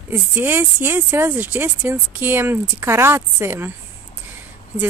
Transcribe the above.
Здесь есть рождественские декорации. Здесь.